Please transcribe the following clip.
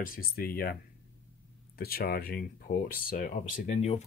This is the charging port, so obviously then your